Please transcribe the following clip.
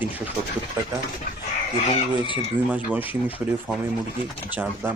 370 টাকা। এবং রয়েছে 2 মাস বয়সী মিশরীয় ফাওমি মুরগি, যার দাম।